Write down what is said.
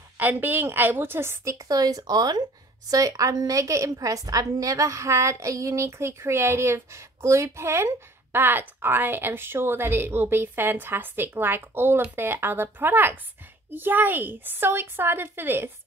And being able to stick those on. So I'm mega impressed. I've never had a Uneekly Creative glue pen, but I am sure that it will be fantastic like all of their other products. Yay! So excited for this.